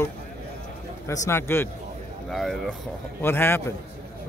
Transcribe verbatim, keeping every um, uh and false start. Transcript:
That's not good. Not at all. What happened?